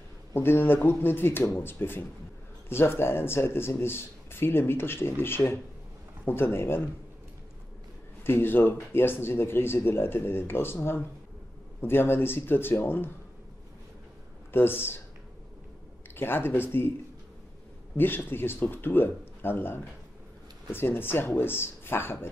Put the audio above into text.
und in einer guten Entwicklung uns befinden. Das auf der einen Seite sind es viele mittelständische Unternehmen, die so erstens in der Krise die Leute nicht entlassen haben. Und wir haben eine Situation, dass gerade was die wirtschaftliche Struktur anlangt, dass wir ein sehr hohes Facharbeiter.